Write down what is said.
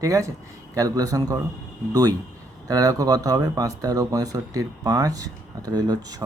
ঠিক আছে, ক্যালকুলেশন করো। 2, তাহলে দেখো কত হবে, 5 13 65-র 5, হাতে রইল 6।